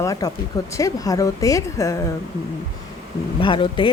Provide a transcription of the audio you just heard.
Topic হচ্ছে ভারতের।